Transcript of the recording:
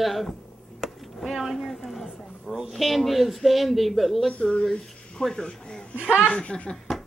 Wait, I want to hear what you say. Candy is dandy, but liquor is quicker.